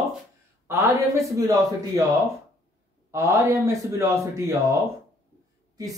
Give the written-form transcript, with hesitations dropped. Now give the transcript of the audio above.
RMS velocity of